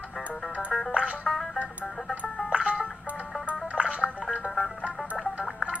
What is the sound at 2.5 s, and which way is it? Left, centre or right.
Music, right.